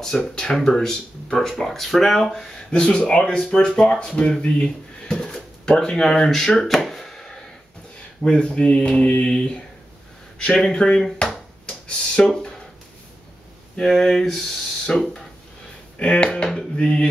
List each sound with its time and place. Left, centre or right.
0.0 s speech: centre
5.1 s a sound: centre
8.3 s mantra: left
9.2 s speech: centre
13.7 s speech: centre
16.0 s mantra: left